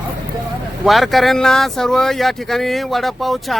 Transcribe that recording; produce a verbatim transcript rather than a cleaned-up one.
वारकऱ्यांना सर्व या ठिकाणी वडापाव, चहा.